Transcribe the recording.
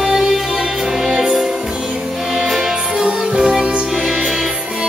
สุขพันชีวิต